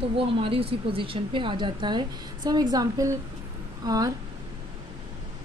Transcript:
तो वो हमारी उसी पोजीशन पे आ जाता है। Some example are.